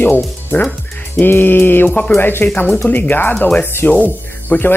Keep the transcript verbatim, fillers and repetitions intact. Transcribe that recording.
O, né? E o copywriting está muito ligado ao S E O, porque o